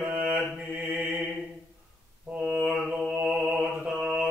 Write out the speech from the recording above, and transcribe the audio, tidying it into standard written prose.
Me, O Lord, thou